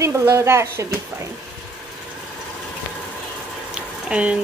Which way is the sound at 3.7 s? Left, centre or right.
Centre.